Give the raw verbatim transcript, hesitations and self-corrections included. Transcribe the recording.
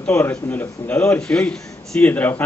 Torres, uno de los fundadores, y hoy sigue trabajando.